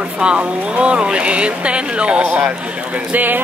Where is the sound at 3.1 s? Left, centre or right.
Right.